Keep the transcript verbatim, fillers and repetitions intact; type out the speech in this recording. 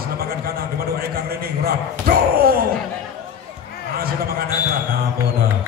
Lapangan kanan di Eka Reni Rado. Masih lapangan Hendra, namun.